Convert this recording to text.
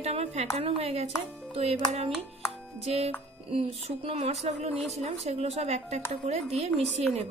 এটা আমার ফেটানো হয়ে গেছে। তো এবার আমি যে শুকনো মশলাগুলো নিয়েছিলাম সেগুলো সব একটা একটা করে দিয়ে মিশিয়ে নেব।